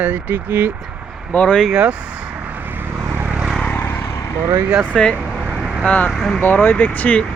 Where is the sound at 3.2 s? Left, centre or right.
Right.